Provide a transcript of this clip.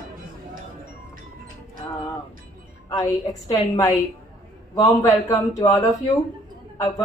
I extend my warm welcome to all of you.